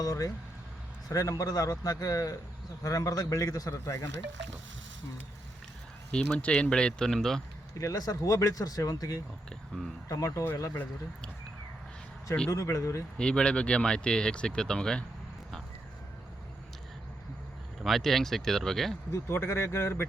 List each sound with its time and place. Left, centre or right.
0.0 s speech: left
6.1 s speech: centre
7.8 s speech: left
10.4 s speech: left
12.5 s speech: left
13.1 s speech: centre
17.8 s speech: centre
19.1 s speech: left